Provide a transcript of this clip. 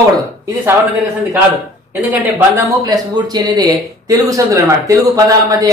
ఇది సవర్ణ దీర్ఘ సంధి కాదు. ఎందుకంటే బంధము ప్లస్ ఊడ్చి అనేది తెలుగు సంధులు అనమాట. తెలుగు పదాల మధ్య.